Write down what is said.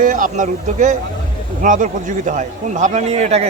আপনার উদ্যোগে ঘোড়া দৌড় প্রতিযোগিতা হয়, কোন ভাবনা নিয়ে এটাকে?